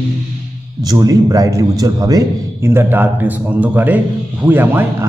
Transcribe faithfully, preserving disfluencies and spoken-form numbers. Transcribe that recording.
জ্বলি, brightly উজ্জ্বলভাবে, in the darkness অন্ধকারে। Who am I?